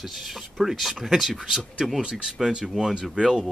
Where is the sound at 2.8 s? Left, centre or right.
Centre.